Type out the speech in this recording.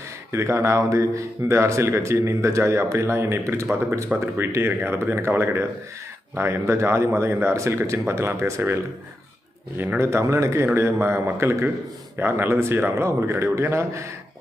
இதுக்காக நான் வந்து இந்த அரசியல் கட்சி, இந்த ஜாதி அப்படின்லாம் என்னை பிரித்து பார்த்துட்டு போயிட்டே இருங்க. அதை பற்றி எனக்கு கவலை கிடையாது. நான் எந்த ஜாதி மதம் எந்த அரசியல் கட்சின்னு பார்த்துலாம் பேசவே இல்லை. என்னுடைய தமிழனுக்கு, என்னுடைய மக்களுக்கு யார் நல்லது செய்கிறாங்களோ அவங்களுக்கு என்னுடைய ஓட்டு. ஏன்னா